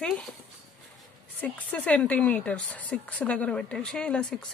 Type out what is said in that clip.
6 centimetres, 6 దగ్గర పెట్టేసి ఇలా 6.